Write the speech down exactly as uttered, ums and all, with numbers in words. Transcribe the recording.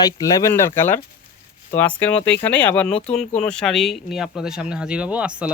Light lavender colour. তো আজকের মতো এখানেই, আবার নতুন কোনো শাড়ি নিয়ে আপনাদের সামনে হাজির হবো। আসসালাম।